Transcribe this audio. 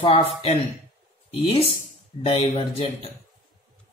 Of n is divergent.